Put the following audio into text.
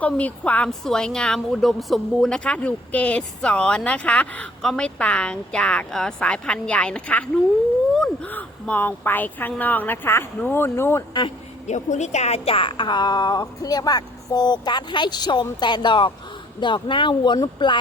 ก็มีความสวยงามอุดมสมบูรณ์นะคะ ดูเกสรนะคะ ก็ไม่ต่างจากสายพันธุ์ใหญ่นะคะ นู่นมองไปข้างนอกนะคะ นู่นนู่นอ่ะเดี๋ยวคุณลิกาจะ เรียกว่าโฟกัสให้ชมแต่ดอกหน้าวัวนุปลาย